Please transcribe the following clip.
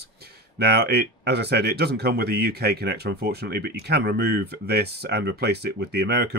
Now, as I said, it doesn't come with a UK connector, unfortunately, but you can remove this and replace it with the American